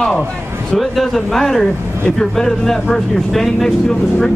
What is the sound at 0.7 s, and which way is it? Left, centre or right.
Speech, centre.